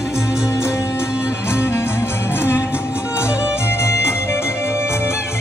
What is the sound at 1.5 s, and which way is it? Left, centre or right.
Music, left.